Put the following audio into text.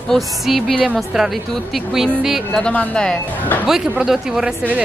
Possibile mostrarli tutti, quindi la domanda è: voi che prodotti vorreste vedere?